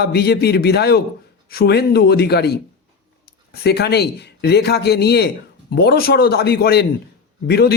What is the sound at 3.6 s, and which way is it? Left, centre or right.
Speech, left.